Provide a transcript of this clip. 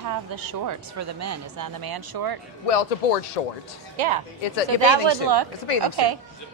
Have the shorts for the men. Is that the man short? Well, it's a board short. Yeah. It's a bathing So that would suit. look It's a bathing suit.